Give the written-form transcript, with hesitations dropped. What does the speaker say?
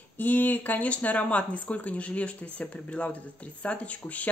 И, конечно, аромат, нисколько не жалею, что я себе приобрела вот эту тридцаточку.